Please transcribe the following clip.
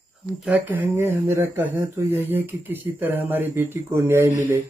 हम क्या कहेंगे, मेरा कहना तो यही है कि किसी तरह हमारी बेटी को न्याय मिले।